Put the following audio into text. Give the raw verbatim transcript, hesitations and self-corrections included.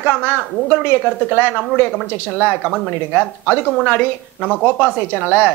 மறக்காம உங்களுடைய கருத்துக்களை நம்மளுடைய கமெண்ட் செக்ஷன்ல கமெண்ட் பண்ணிடுங்க. அதுக்கு முன்னாடி நம்ம கோப்பாசை சேனலை.